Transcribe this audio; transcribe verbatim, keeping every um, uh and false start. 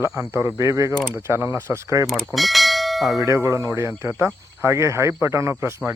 ಅಂಥವ್ರು ಬೇಗ ಬೇಗ ಒಂದು ಚಾನಲ್ನ ಸಬ್ಸ್ಕ್ರೈಬ್ ಮಾಡಿಕೊಂಡು ಆ ವಿಡಿಯೋಗಳು ನೋಡಿ ಅಂತ ಹೇಳ್ತಾ, ಹಾಗೆ hype button press ಮಾಡಿ.